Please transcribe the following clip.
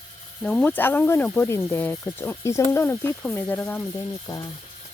너무 작은 거는 버린데 이 정도는 비품에 들어가면 되니까.